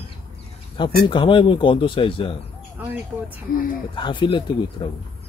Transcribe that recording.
다 보니까 가만히 보니까 undersize야. 아이고 참. 다 fillet 뜨고 있더라고.